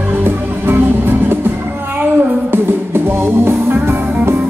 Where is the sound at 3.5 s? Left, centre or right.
Right.